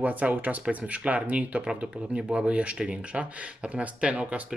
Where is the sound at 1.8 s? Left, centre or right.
Right.